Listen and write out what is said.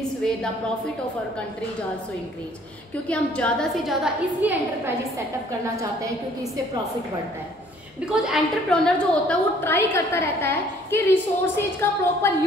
This way the profit of our country is also increase. क्योंकि हम ज़्यादा से ज़्यादा इसलिए एंटरप्राइजेस सेटअप करना चाहते हैं क्योंकि इससे प्रॉफिट बढ़ता है। Because entrepreneur जो होता है वो ट्राई करता रहता है कि रिसोर्सेज का प्रॉपर।